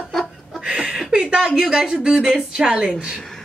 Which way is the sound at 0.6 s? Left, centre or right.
Centre.